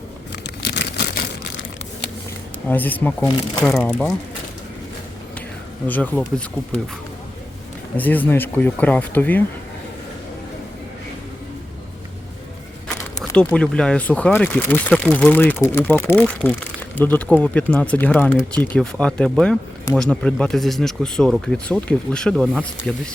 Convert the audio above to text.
А зі смаком краба. Вже хлопець купив. Зі знижкою крафтові. Хто полюбляє сухарики, ось таку велику упаковку, додатково 15 грамів тільки в АТБ, можна придбати зі знижкою 40%, лише 12,50.